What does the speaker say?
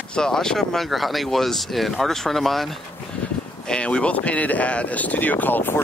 So Asha Mangrani was an artist friend of mine, and we both painted at a studio called Four